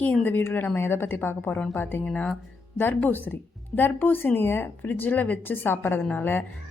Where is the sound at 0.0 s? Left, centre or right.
Left.